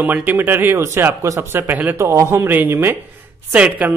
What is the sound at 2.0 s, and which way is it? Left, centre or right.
A man's voice, right.